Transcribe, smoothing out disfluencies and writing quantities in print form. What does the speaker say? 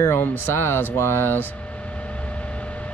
On size wise.